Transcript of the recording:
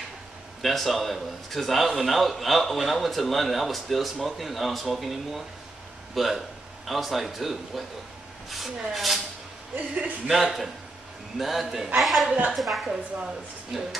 That's all that was. Cause when I went to London, I was still smoking. I don't smoke anymore. But I was like, dude, what? Yeah. Nothing. Nothing. I had it without tobacco as well. It was just pure.